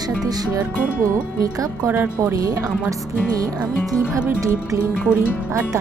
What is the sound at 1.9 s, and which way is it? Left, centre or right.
Speech, right.